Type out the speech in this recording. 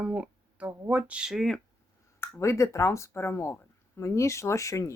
Того, чи вийде Трамп з перемовин. Мені йшло, що ні.